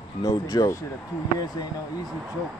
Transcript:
No joke. Shit, 2 years ain't no easy joke.